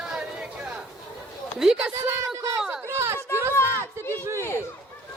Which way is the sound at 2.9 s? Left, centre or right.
Right.